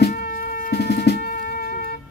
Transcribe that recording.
(no speech)